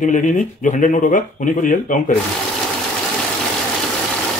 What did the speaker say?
मिलेगी नहीं, जो 100 नोट होगा उन्हीं को रियल काउंट करेगी।